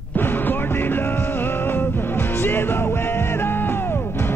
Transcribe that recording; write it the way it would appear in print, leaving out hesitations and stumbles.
Courtney Love, she's a widow.